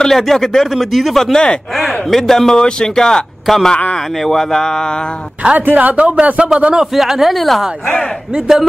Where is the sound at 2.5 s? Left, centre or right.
Centre.